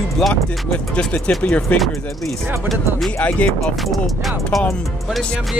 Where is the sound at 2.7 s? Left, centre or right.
Centre.